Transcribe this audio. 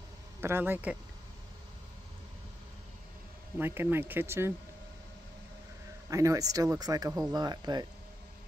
But I like it. Like in my kitchen. I know it still looks like a whole lot, but.